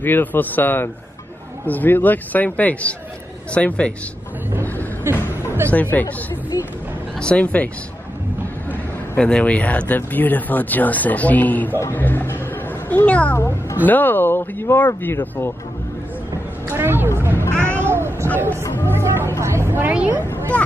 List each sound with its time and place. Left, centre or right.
0.0 s speech: left
5.1 s a sound: right
5.7 s speech: left
6.5 s a sound: left
7.2 s speech: centre
9.1 s speech: centre
16.6 s a sound: right
18.9 s music: right
19.4 s a woman's voice: right
19.8 s a woman's voice: centre